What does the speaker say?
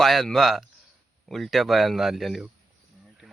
पायान मा उलट्या पायान मारल्या.